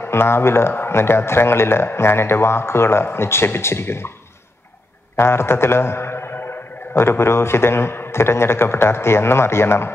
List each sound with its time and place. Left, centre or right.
0.1 s a man's voice: left
5.1 s a man's voice: left